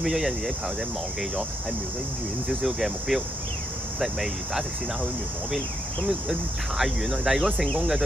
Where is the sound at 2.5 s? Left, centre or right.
Centre.